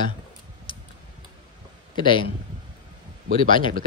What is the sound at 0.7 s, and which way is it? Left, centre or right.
Typing, centre.